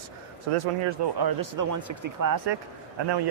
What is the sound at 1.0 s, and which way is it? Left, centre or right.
Speech, right.